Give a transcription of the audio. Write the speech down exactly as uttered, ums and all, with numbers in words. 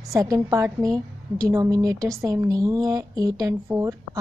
Second part में denominator same नहीं है, eight and four.